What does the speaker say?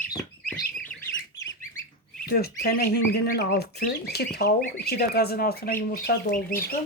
4 tane hindinin altı, 2 tavuk, 2 de gazın altına yumurta doldurdum.